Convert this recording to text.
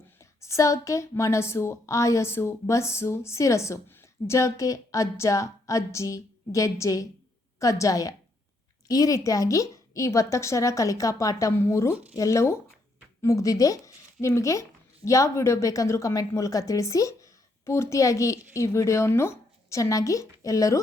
ಸಕ್ಕೆ ಮನಸ್ಸು, ಆಯಸ್ಸು, ಬಸ್ಸು, ಸಿರಸು. ಜಕ್ಕೆ ಅಜ್ಜ, ಅಜ್ಜಿ, ಗೆಜ್ಜೆ, ಕಜ್ಜಾಯ. ಈ ರೀತಿಯಾಗಿ ಈ ಒತ್ತಕ್ಷರ ಕಲಿಕಾ ಪಾಠ 3 ಎಲ್ಲವೂ ಮುಗಿದಿದೆ. ನಿಮಗೆ ಯಾವ ವಿಡಿಯೋ ಬೇಕಂದ್ರೂ ಕಮೆಂಟ್ ಮೂಲಕ ತಿಳಿಸಿ. ಪೂರ್ತಿಯಾಗಿ ಈ ವಿಡಿಯೋವನ್ನು ಚೆನ್ನಾಗಿ ಎಲ್ಲರೂ.